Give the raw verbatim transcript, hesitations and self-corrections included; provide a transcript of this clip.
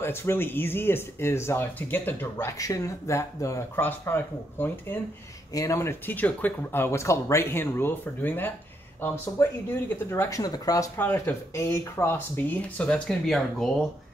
It's really easy is, is uh, to get the direction that the cross product will point in. And I'm gonna teach you a quick, uh, what's called right-hand rule for doing that. Um, so what you do to get the direction of the cross product of A cross B, so that's gonna be our goal.